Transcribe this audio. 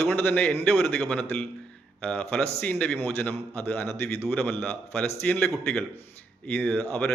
അതുകൊണ്ട് തന്നെ എന്റെ ഒരു നിഗമനത്തിൽ ഫലസ്തീന്റെ വിമോചനം അത് അനധിവിദൂരമല്ല. ഫലസ്തീനിലെ കുട്ടികൾ അവർ